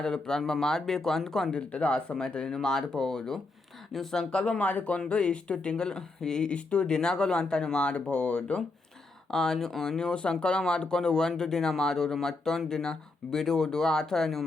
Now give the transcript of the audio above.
ಪ್ರಾರಂಭ ಮಾಡಬೇಕು ಅಂದ್ಕೊಂಡಿರ್ತೀರೋ ಆ ಸಮಯದಲ್ಲಿ ನೀವು ಮಾಡಬಹುದು. ನೀವು ಸಂಕಲ್ಪ ಮಾಡಿಕೊಂಡು ಇಷ್ಟು ತಿಂಗಳು, ಇಷ್ಟು ದಿನಗಳು ಅಂತ ನೀವು ಮಾಡಬಹುದು. ನೀವು ಸಂಕಲ್ಪ ಮಾಡಿಕೊಂಡು ಒಂದು ದಿನ ಮಾಡುವುದು, ಮತ್ತೊಂದು ದಿನ ಬಿಡುವುದು, ಆ ಥರ ನೀವು.